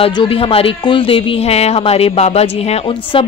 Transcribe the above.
जो भी हमारी कुल देवी हैं, हमारे बाबा जी हैं, उन सब।